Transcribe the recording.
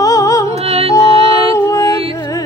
All women.